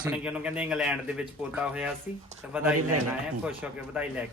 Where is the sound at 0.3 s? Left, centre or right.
Centre.